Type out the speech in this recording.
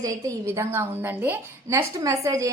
అయితే ఈ విధంగా ఉందండి. Next message.